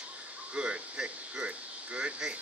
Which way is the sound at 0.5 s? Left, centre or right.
Right.